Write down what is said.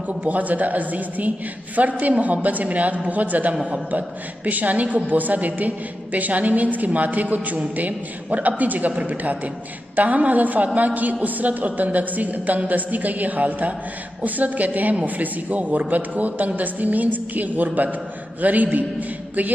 को बहुत ज़्यादा अजीज़ थी। फ़र्त मोहब्बत से मुराद बहुत ज़्यादा मोहब्बत। पेशानी को बोसा देते, पेशानी मीन्स के माथे को चूमते और अपनी जगह पर बिठाते। ताहम हज़रत फ़ातिमा की उसरत और तंगदस्ती का ये हाल था। उसरत कहते हैं मुफलिसी को, गुर्बत को, तंगदस्ती मीन्स की गुर्बत, गरीबी। ये।